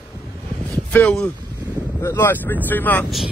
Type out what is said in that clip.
Feel that life's a bit too much.